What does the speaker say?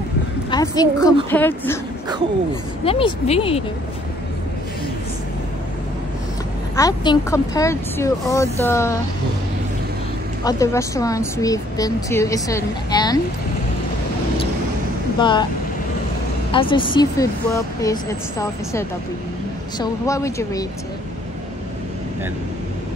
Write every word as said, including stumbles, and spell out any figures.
I think compared to... Cold. Let me speak. I think compared to all the other restaurants we've been to, it's an N. But as a seafood boil place itself, it's a W. So what would you rate it? N.